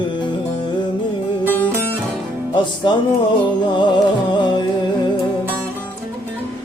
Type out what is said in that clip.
Aslan olayım.